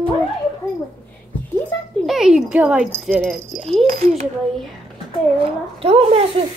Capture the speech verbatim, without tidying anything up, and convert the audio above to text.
What are you playing with? He's acting. There you go, I did it. Yeah. He's usually. Don't mess with.